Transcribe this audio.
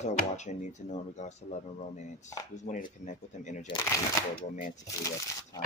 Are watching need to know in regards to love and romance? Who's wanting to connect with them energetically or romantically at this time?